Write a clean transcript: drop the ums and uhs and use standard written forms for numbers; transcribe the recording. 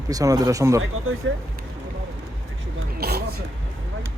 পিছনে দুটো সুন্দর।